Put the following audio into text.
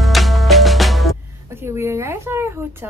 Okay, we arrived at our hotel.